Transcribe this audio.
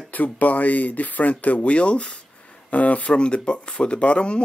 To buy different wheels for the bottom.